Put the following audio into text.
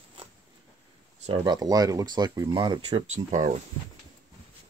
Sorry about the light. It looks like we might have tripped some power.